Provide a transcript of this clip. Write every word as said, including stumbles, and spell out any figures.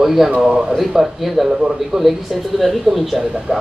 Vogliano ripartire dal lavoro dei colleghi senza dover ricominciare da capo.